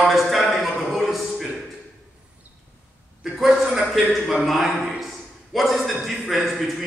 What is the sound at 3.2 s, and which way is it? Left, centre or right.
A man's voice, centre.